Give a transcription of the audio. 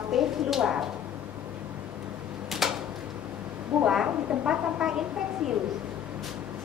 Luar. Buang di tempat sampah infeksius.